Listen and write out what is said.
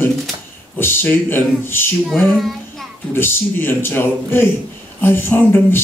Was saved, and she went to the city and tell, "Hey, I found a